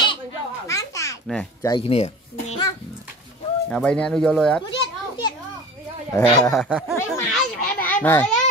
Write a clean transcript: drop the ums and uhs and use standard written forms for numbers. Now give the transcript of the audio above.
បានចែក ណែចែកគ្នាណា 3នាក់នោះយកលុយអត់? ទៀតទៀត ណែ។